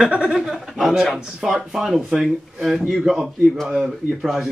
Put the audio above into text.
No chance. Final thing, you got your prize.